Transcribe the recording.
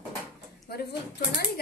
Agora eu vou tornar a ligar.